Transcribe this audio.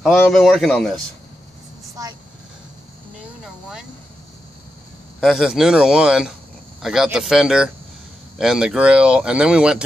How long have I been working on this? It's like noon or 1. That's since noon or 1. I got the fender and the grill, and then we went to